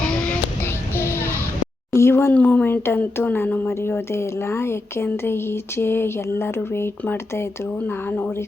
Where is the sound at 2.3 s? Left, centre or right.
Left.